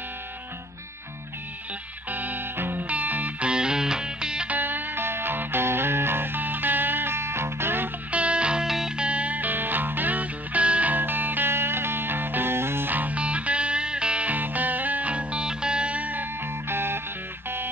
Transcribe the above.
(no speech)